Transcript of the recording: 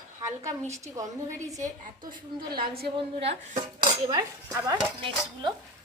হালকা মিষ্টি গন্ধ বেরিয়েছে, এত সুন্দর লাগছে বন্ধুরা। তো এবার আবার নেক্সটগুলো।